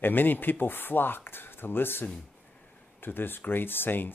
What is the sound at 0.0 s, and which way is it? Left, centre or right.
Speech, left.